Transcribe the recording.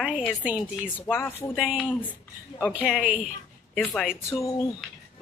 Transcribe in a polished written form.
I had seen these waffle things, okay? It's like two.